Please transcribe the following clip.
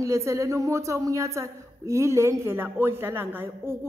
Ngiletheleni umuthi, omunye athi yile ndlela odlala ngayo.